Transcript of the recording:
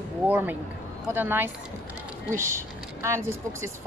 Warming. What a nice wish. And this book is